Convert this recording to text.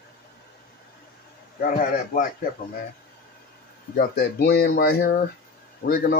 Gotta have that black pepper, man. You got that blend right here, oregano.